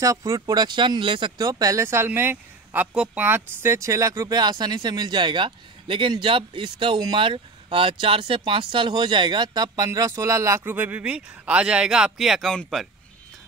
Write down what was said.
Fruit production ले सकते हो। पहले साल में आपको 5 से 6 लाख रुपए आसानी से मिल जाएगा, लेकिन जब इसका उम्र 4 से 5 साल हो जाएगा तब 15-16 लाख रुपए भी आ जाएगा आपकी अकाउंट पर।